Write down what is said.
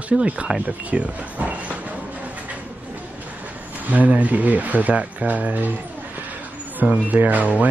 Actually, like, kind of cute. $9.98 for that guy. Some Vera.